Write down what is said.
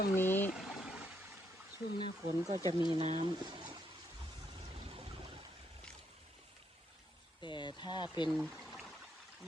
วงนี้ ช่วงหน้าฝนก็จะมีน้ำ แต่ถ้าเป็น